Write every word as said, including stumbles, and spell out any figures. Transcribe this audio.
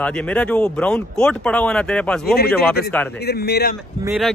दिया। मेरा जो ब्राउन कोट पड़ा हुआ ना तेरे पास, वो मुझे वापस कर दे। इधर मेरा मेरा।